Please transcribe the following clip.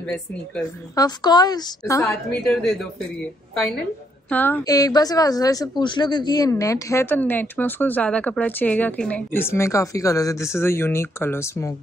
Sneakers में। Of course. तो 7 metre दे दो फिर ये फाइनल। हाँ, एक बार सिर्फ अजहर से पूछ लो, क्योंकि ये नेट है तो नेट में उसको ज्यादा कपड़ा चाहिएगा कि नहीं। इसमें काफी कलर्स है। This is a unique colour, smoke.